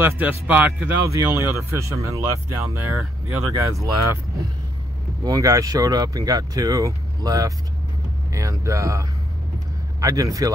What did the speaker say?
Left that spot because that was the only other fisherman left down there. The other guys left. One guy showed up and got two, left, and I didn't feel